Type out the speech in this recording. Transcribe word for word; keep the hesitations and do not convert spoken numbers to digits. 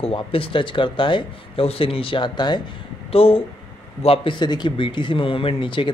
को वापस टच करता है या उससे नीचे आता है तो वापस से देखिए B T C में मूवमेंट नीचे के।